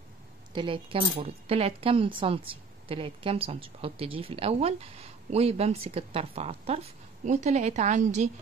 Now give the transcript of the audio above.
طلعت كام غرزة، طلعت كام سنتي، طلعت كام سنتي. بحط دي في الأول وبمسك الطرف على الطرف، وطلعت عندي.